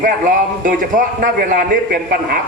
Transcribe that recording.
แวดล้อม โดยเฉพาะณเวลานี้เป็นปัญหา